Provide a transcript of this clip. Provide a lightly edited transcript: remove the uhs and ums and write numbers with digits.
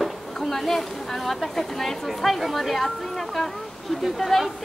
こんなね、私たちの演奏最後まで暑い中弾いていただいて。